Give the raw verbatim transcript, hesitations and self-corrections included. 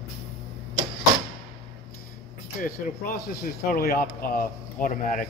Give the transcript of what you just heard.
Okay, so the process is totally op, uh, automatic.